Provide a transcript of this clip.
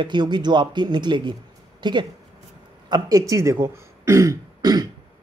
रखी होगी जो आपकी निकलेगी, ठीक है। अब एक चीज़ देखो।